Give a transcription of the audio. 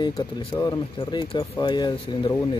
Catalizador, mezcla rica, falla del cilindro 1 y